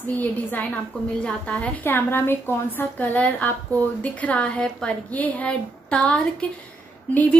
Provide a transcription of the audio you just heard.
भी ये डिज़ाइन आपको मिल जाता है। कैमरा में कौन सा कलर आपको दिख रहा है, पर ये है डार्क नेवी।